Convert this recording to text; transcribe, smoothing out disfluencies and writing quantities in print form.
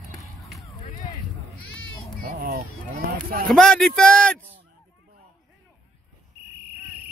Uh-oh. Let him outside. Come on, defense!